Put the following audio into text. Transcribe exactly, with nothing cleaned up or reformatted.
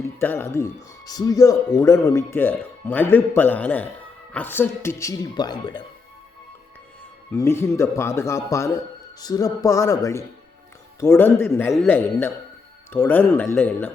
சிரித்தால் அது சுய உணர்வு மிக்க மழுப்பலான அசட்டு சிரிப்பாய்விடும். மிகுந்த பாதுகாப்பான சிறப்பான வழி தொடர்ந்து நல்ல எண்ணம், தொடர் நல்ல எண்ணம்.